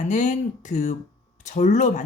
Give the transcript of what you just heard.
그 절로.